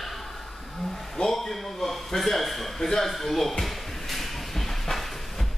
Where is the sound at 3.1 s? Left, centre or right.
Centre.